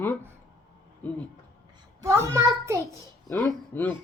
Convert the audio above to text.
Bombastic.